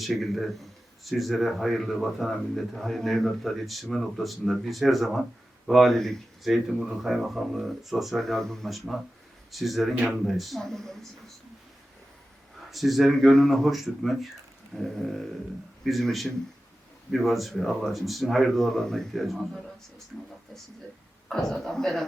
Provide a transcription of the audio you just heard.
Şekilde sizlere hayırlı, vatana, millete hayırlı evlatlar yetiştirme noktasında biz her zaman valilik, Zeytinburnu Kaymakamlığı, sosyal yardımlaşma sizlerin yanındayız. Allah razı olsun. Sizlerin gönlünü hoş tutmak bizim için bir vazife Allah için. Sizin hayır dualarına ihtiyacımız var. Allah razı olsun. Allah da sizi kazadan beladan.